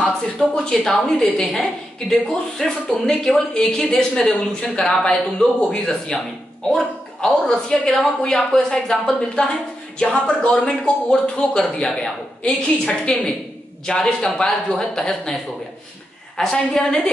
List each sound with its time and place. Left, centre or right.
0.0 s a woman's voice: centre